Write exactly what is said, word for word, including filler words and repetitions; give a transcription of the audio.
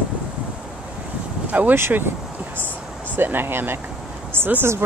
I wish we could sit in a hammock. So this is where